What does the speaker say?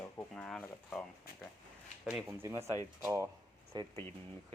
พวกงาแล้วก็ทองต่างๆตอนนี้ผมสิมาใส่ต่อใส่ตีนขึ้น